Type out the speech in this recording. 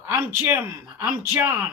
I'm Jim. I'm John.